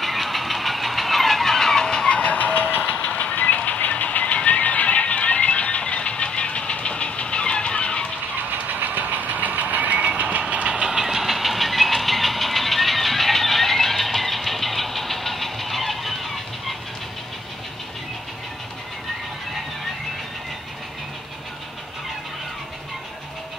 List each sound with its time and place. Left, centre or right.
0.0 s vehicle: centre
2.0 s music: left
2.3 s vehicle: left
3.0 s a sound: left
4.0 s music: left
5.8 s vehicle: left
8.6 s vehicle: right
10.7 s vehicle: right; by 16.7 s centre